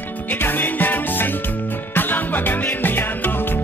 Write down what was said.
Ị ga na-enye m si ala ngwa ga n'ịnụ ya nọ.